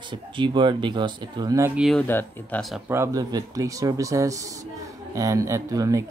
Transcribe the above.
Except Gboard, because it will nag you that it has a problem with Play services and it will make